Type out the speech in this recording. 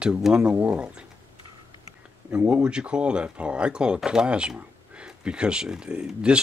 To run the world. And what would you call that power? I call it plasma, because this